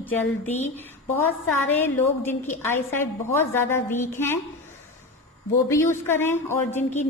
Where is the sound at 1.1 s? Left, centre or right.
Centre.